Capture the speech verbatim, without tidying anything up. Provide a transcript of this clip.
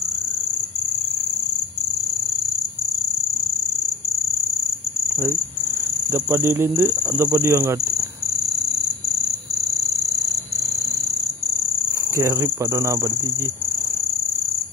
இந்த படியிலேருந்து அந்த படி அங்காட்டு கேரி படோனா படுத்திச்சு.